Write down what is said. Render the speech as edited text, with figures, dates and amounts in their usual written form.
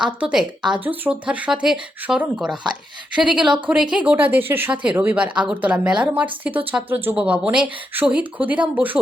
আত্মত্যাগ আজও শ্রদ্ধার সাথে স্মরণ করা হয়। সেদিকে লক্ষ্য রেখে গোটা দেশের সাথে রবিবার আগরতলা মেলার মাঠ স্থিত ছাত্র যুব ভবনে শহীদ ক্ষুদিরাম বসুর।